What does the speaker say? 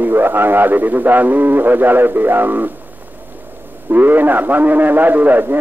ကိုအဟံငါသည် ဒေသတာမိ ဟောကြားလိုက်ပေအံ။ ယေန မှန်မြင်နဲ့လာတူသောကျင်။